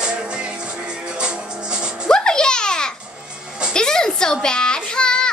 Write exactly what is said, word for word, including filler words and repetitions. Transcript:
Woo, yeah! This isn't so bad, huh?